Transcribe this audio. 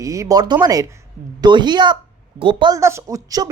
বর্ধমানের দহিয়া গোপালদাস উচ্চ।